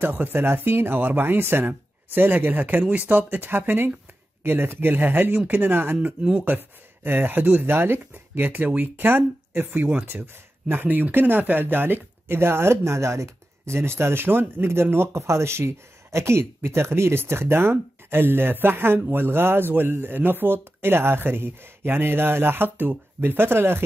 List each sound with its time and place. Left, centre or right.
0.0 s speech: right
9.8 s speech: centre
10.0 s speech: right